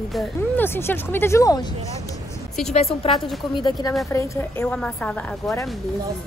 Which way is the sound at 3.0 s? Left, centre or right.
Centre.